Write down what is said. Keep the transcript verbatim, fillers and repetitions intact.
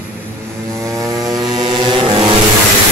(no speech)